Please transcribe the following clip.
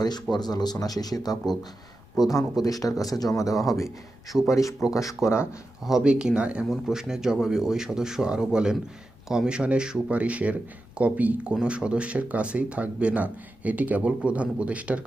পর্যালোচনা শেষে তা প্রধান উপদেষ্টার কাছে জমা দেওয়া হবে। সুপারিশ প্রকাশ করা হবে কি না এমন প্রশ্নের জবাবে ওই সদস্য আরও বলেন, কমিশনের সুপারিশের কপি কোনো সদস্যের কাছেই থাকবে না, এটি কেবল প্রধান উপদেষ্টার।